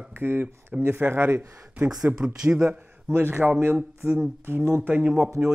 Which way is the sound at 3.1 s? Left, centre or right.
Right.